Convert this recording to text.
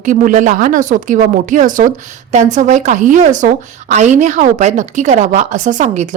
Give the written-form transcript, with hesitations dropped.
की मुलं लहान असोत किंवा मोठी असोत, त्यांचं वय काहीही असो, आईने हा उपाय नक्की करावा असं सांगितलं.